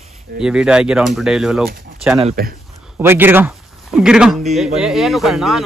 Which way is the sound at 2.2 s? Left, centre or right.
Right.